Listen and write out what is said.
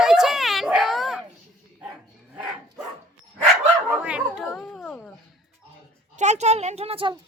হয়েছে অ্যান্টো? ও অ্যান্টো, চল চল অ্যান্টোনা চল।